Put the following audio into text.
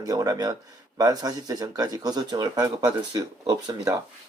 경우라면 만 40세 전까지 거소증을 발급받을 수 없습니다.